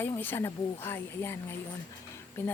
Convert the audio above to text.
Yung isa nabuhay. Ayan, ngayon.